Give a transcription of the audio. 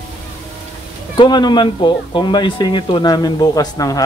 Kung ano man po, kung maisingit po namin bukas ng